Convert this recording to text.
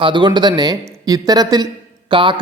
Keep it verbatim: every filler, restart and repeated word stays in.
അതുകൊണ്ട് തന്നെ ഇത്തരത്തിൽ കാക്ക.